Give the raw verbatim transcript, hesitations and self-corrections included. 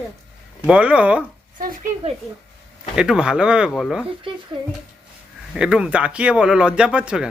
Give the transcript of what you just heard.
বলো। সাবস্ক্রাইব করে দিও। একটু ভালোভাবে বলো। সাবস্ক্রাইব করে দিও। একটু তাকিয়ে বলো, লজ্জা পাচ্ছ কেন?